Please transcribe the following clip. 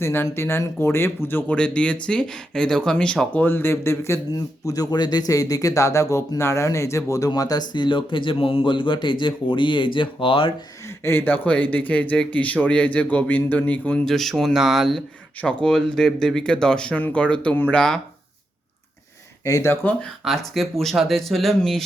স্নান টিনান করে পুজো করে দিয়েছি। এই দেখো আমি সকল দেবদেবীকে পুজো করে দিয়েছি। এইদিকে দাদা গোপনারায়ণ, এই যে বধুমাতা শ্রীলক্ষ্মী, যে মঙ্গলঘট, এই যে হরি, এই যে হর, এই দেখো এইদিকে এই যে কিশোরী, এই যে গোবিন্দ, নিকুঞ্জ, সোনাল, সকল দেবদেবীকে দর্শন করো তোমরা। এই দেখো আজকে প্রসাদে ছিল।